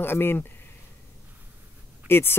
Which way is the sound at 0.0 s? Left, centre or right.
Left.